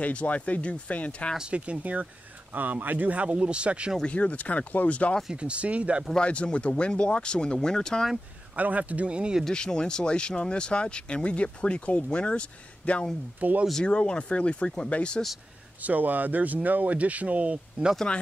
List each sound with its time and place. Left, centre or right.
0.0 s speech: left
1.4 s speech: right
2.5 s speech: right
4.0 s speech: left
5.3 s speech: right
6.1 s speech: left
8.5 s speech: right
9.5 s speech: left
13.4 s speech: right
13.8 s speech: left
15.8 s speech: right
18.1 s speech: left